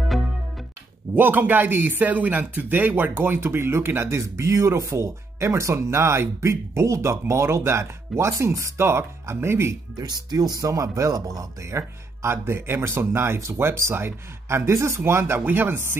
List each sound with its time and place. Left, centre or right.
1.1 s speech: right
9.9 s speech: right
11.7 s speech: right